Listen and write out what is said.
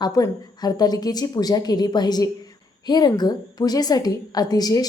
आपण हरतालिकेची पूजा केली पाहिजे. हे रंग पूजेसाठी अतिशय.